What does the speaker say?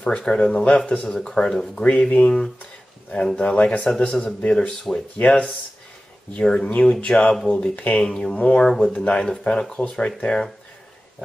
First card on the left, this is a card of grieving. And like I said, this is a bittersweet. Yes, your new job will be paying you more with the Nine of Pentacles right there.